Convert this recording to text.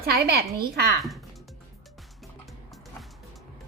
ใช้แบบนี้ค่ะ